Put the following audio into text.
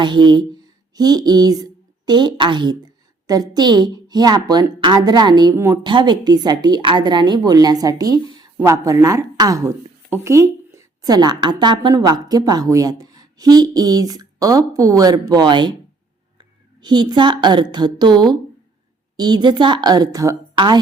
आहे. He is, ते आहेत. तर ते हे आपण आदराने, मोठ्या व्यक्तीसाठी आदराने बोलण्यासाठी वापरणार आहोत. ओके, चला आता आपण वाक्य पाहूयात. He is a poor boy. हीचा अर्थ तो, इजचा अर्थ आहे.